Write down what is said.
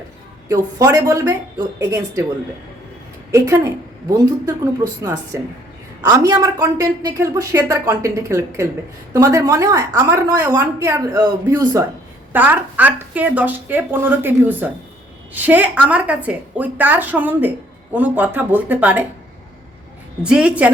কেউ ফরে বলবে, কেউ এগেনস্টে বলবে। এখানে বন্ধুত্বের কোনো প্রশ্ন আসছে না। আমি আমার কন্টেন্ট নিয়ে খেলবো, সে তার কন্টেন্টে খেলবে। তোমাদের মনে হয় আমার নয় 1K আর ভিউজ হয়, তার 8K, 10K, 15K views হয়। সে আমার কাছে ওই তার সম্বন্ধে কোনো কথা বলতে পারে? যেই চ্যানেল।